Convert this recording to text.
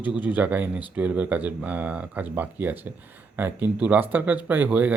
কিছু কিছু জায়গায় NH 12-এর কাজ বাকি আছে, কিন্তু রাস্তার কাজ প্রায় হয়ে গেছে।